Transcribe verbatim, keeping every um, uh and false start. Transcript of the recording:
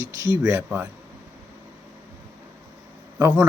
কী ব্যাপার। তখন।